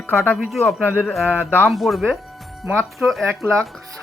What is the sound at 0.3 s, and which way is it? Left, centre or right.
Speech, centre.